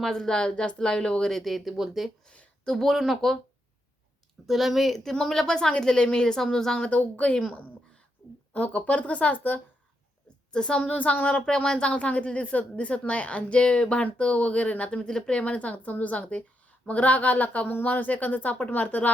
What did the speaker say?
माझं जास्त लावलं वगैरे ते ते बोलते, तू बोलू नको. तुला मी ते मम्मीला पण सांगितलेलं आहे, मी समजून सांगणार तर उग्ग ही. हो का? परत कसं असतं, तर समजून सांगणारा प्रेमाने चांगलं सांगितलं दिसत दिसत नाही आणि जे भांडतं वगैरे ना, तर मी तिला प्रेमाने सांगते, समजून सांगते. मग राग आला का मग माणूस एखादा चापट मारतं राग.